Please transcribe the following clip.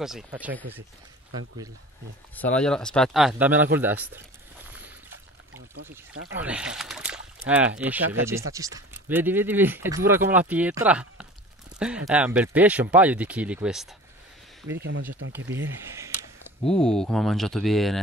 Così, facciamo così. Tranquilla. Aspetta, dammela col destro. Un po' se ci sta. Esce, vedi. Ci sta, ci sta. Vedi, vedi, vedi, è dura come la pietra. È un bel pesce, un paio di chili questa. Vedi che ha mangiato anche bene. Come ha mangiato bene.